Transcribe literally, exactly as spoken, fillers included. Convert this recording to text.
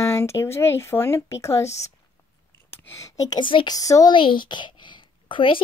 And it was really fun because like it's like so like crazy.